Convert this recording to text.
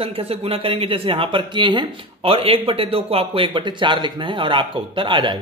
संख्या से गुना करेंगे, जैसे यहाँ पर के हैं, और 1/2 को आपको 1/4 लिखना है और आपका उत्तर आ जाएगा।